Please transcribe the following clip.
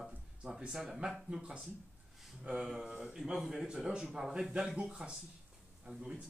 Ils ont appelé ça la mathnocratie. Et moi, vous verrez tout à l'heure, je vous parlerai d'algocratie, algorithme.